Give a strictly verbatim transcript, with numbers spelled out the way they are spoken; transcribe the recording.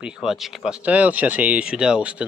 Прихваточки поставил. Сейчас я ее сюда установлю.